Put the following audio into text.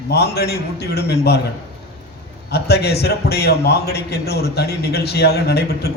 மாங்கனி ஊட்டிவிடும் என்பார்கள். அத்தகைய சிறப்புடைய மாங்கனிக்கென்று ஒரு தனி நிகழ்ச்சியாக நடைபெற்று.